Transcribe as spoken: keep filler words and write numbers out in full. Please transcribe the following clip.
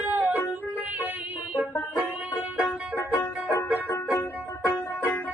দুঃখী।